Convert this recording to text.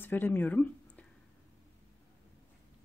Veremiyorum.